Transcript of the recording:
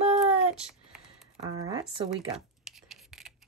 Much. All right, so we got